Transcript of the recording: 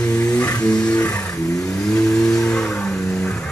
(no speech)